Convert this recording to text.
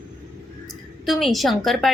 तुम्ही शंकरपाळी.